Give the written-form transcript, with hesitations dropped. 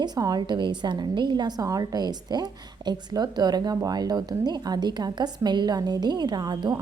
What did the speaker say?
Salt వేసానండి. ఇలా salt వేస్తే ఎగ్స్లో త్వరగా బాయిల్డ్ అవుతుంది, అది కాక స్మెల్ అనేది రాదు.